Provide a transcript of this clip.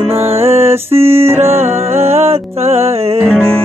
ना ऐसी रात आएगी।